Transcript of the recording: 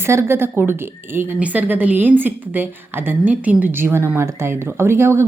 ನಿಸರ್ಗದ ಕೊಡುಗೆ, ಈಗ ನಿಸರ್ಗದಲ್ಲಿ ಏನು ಸಿಗ್ತದೆ ಅದನ್ನೇ ತಿಂದು ಜೀವನ ಮಾಡ್ತಾಯಿದ್ದರು. ಅವರಿಗೆ ಆವಾಗ.